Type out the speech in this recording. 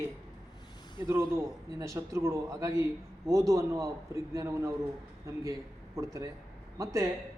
ಎದುರೋದು ನಿನ್ನ ಶತ್ರುಗಳು, ಹಾಗಾಗಿ ಓದು ಅನ್ನುವ ಪರಿಜ್ಞಾನವನ್ನು ಅವರು ನಮಗೆ ಕೊಡ್ತಾರೆ. ಮತ್ತು.